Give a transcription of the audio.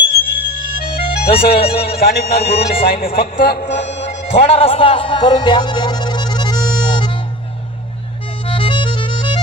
जसं कानिफनाथ गुरुने सांगितले, फक्त थोडा रस्ता करून द्या.